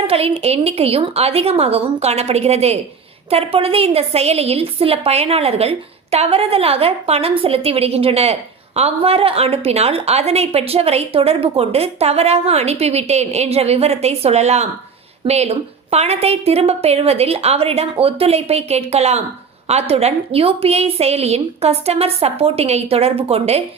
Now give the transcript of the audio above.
எண்ணிக்கையும் அதிகமாகவும் காணப்படுகிறது. தற்பொழுது இந்த செயலியில் சில பயனாளர்கள் தவறுதலாக பணம் செலுத்தி விடுகின்றனர். அவ்வாறு அனுப்பினால் அதனை பெற்றவரை தொடர்பு கொண்டு தவறாக அனுப்பிவிட்டேன் என்ற விவரத்தை சொல்லலாம். மேலும் பணத்தை திரும்ப பெறுவதில் அவரிடம் ஒத்துழைப்பை கேட்கலாம். அத்துடன் யூபிஐ செயலியின் கஸ்டமர் சப்போர்ட்டிங்கை தொடர்பு கொண்டு.